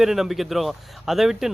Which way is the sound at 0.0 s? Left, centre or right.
Centre.